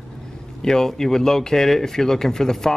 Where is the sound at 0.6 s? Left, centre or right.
Centre.